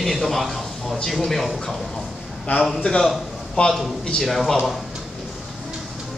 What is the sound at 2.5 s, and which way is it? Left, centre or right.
Speech, left.